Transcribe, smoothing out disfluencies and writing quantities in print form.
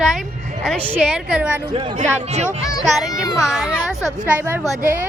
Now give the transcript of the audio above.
અને શેર કરવાનું રાખજો, કારણ કે મારા સબસ્ક્રાઈબર વધે.